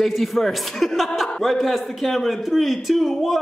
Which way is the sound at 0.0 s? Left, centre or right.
Centre.